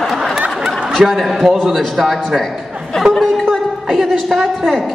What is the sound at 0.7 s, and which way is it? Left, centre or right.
A woman's voice, centre.